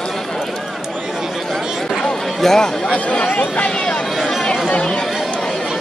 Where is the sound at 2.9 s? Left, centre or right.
Left.